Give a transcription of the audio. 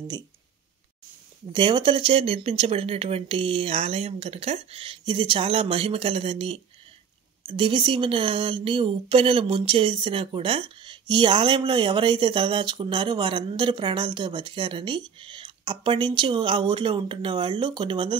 దేవతలచే నిర్మించబడినటువంటి ఆలయం కనుక ఇది చాలా మహిమ కలదని, దివిసీమని ఉప్పెనలు ముంచేసినా కూడా ఈ ఆలయంలో ఎవరైతే తలదాచుకున్నారో వారందరూ ప్రాణాలతో బతికారని అప్పటి నుంచి ఆ ఊర్లో ఉంటున్న వాళ్ళు కొన్ని వందల.